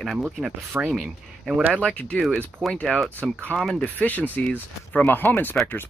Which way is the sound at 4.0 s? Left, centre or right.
Left.